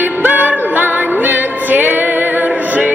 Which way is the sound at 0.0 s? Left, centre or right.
Right.